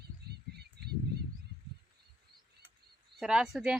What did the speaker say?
तर असू द्या.